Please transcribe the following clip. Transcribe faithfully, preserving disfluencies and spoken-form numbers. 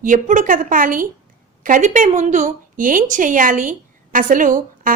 ఎప్పుడు కదపాలి? కదిపే ముందు ఏం చెయ్యాలి? అసలు ఆ